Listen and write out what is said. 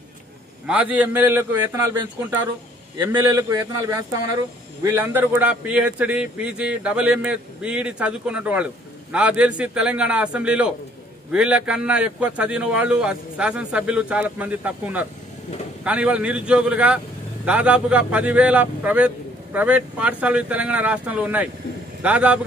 మాజీ ఎమ్మెల్యేలకు వేతనాలు పెంచుకుంటారు, ఎమ్మెల్యేలకు వేతనాలు పెంచుతామన్నారు. వీళ్ళందరూ కూడా PhD, PG, double MA, BEd చదువుకున్న వాళ్ళు. నాకు తెలిసి తెలంగాణ అసెంబ్లీలో వీళ్ళకన్నా ఎక్కువ చదివిన వాళ్ళు శాసనసభ్యులు చాలా మంది తక్కువ ఉన్నారు. కానీ వాళ్ళు నిరుద్యోగులుగా దాదాపుగా 10,000 ప్రైవేట్ పాఠశాలలు తెలంగాణ రాష్ట్రంలో ఉన్నాయి. దాదాపుగా.